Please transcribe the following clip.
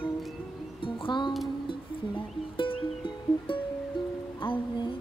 Pour un flirt avec.